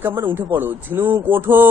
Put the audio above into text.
মানে উঠে পড়ো ঝিনুক, ওঠো।